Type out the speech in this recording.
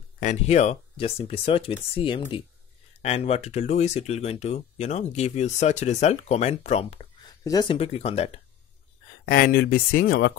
And here just simply search with CMD, and what it will do is it will going to give you search result command prompt. So just simply click on that and you'll be seeing our